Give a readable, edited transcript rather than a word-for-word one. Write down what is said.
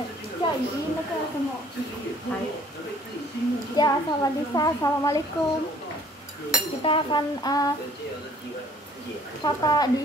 叫语音那个什么？ Ya, Sawadisa, assalamualaikum. Kita akan kata di.